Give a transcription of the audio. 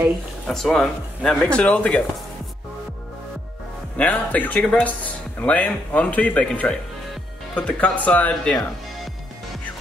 That's one. Now mix it all together. Now take your chicken breasts and lay them onto your baking tray. Put the cut side down.